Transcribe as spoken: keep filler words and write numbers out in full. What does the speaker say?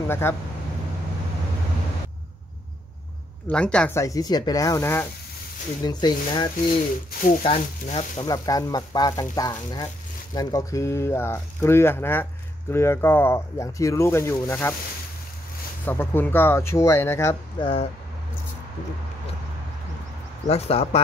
นะครับ หลังจากใส่สีเสียดไปแล้วนะฮะ อีกหนึ่งสิ่งนะฮะที่คู่กันนะครับสำหรับการหมักปลาต่างๆนะฮะนั่นก็คือเกลือนะฮะเกลือก็อย่างที่รู้กันอยู่นะครับ สรรพคุณก็ช่วยนะครับ รักษาปลา